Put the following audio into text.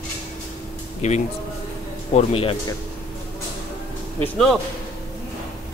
Giving 4 milliampere. Vishnu.